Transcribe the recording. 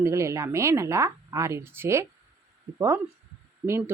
எல்லாமே நல்லா ஆறிடுச்சு. இப்போது மீன்.